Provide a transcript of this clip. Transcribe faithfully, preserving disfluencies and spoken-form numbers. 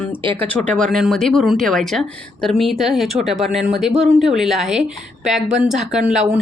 एका छोट्या बरण्यांमध्ये भरून ठेवायच्या. तर मी इथं हे छोट्या बरण्यांमध्ये भरून ठेवलेलं आहे. पॅक बंद झाकण लावून.